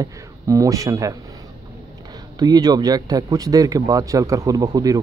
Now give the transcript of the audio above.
Motion है। तो ये जो ऑब्जेक्ट है कुछ देर के बाद चलकर खुद ब खुद ही रुक।